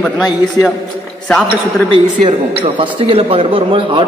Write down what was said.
பார்த்தீங்கன்னா ஈஸியாக சாஃப்ட்டை சுற்றுறப்ப ஈஸியாக இருக்கும். ஸோ ஃபஸ்ட்டு கியரில் பார்க்குறப்ப ரொம்ப ஹார்ட்.